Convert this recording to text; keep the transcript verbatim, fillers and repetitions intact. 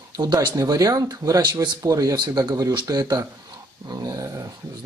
Удачный вариант выращивать споры. Я всегда говорю, что это